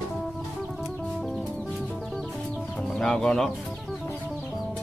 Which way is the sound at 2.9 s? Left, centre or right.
Centre.